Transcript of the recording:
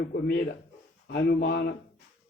మీద అనుమానం.